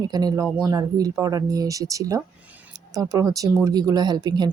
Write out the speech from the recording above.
এখানে লবণ আর wheel powder নিয়ে এসেছিল। তারপর হচ্ছে মুরগিগুলো হেল্পিং হ্যান্ড।